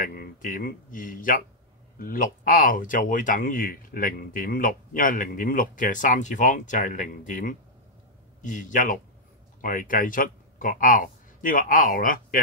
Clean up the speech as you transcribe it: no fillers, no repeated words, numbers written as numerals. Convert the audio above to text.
0.216，R 就會等於0.6，因為0.6嘅三次方就係0.216。我哋計出個 R，呢個 R 咧嘅。